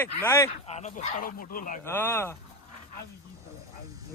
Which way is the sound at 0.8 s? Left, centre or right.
Left.